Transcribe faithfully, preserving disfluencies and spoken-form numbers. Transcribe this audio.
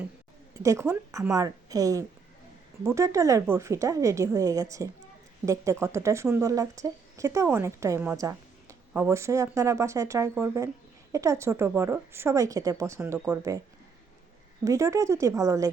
দেখুন, আমার এই বুটের ডালের বরফিটা রেডি হয়ে গেছে। দেখতে কতটা সুন্দর লাগছে, খেতেও অনেকটাই মজা। অবশ্যই আপনারা বাসায় ট্রাই করবেন। এটা ছোট বড় সবাই খেতে পছন্দ করবে। ভিডিওটা যদি ভালো লেগে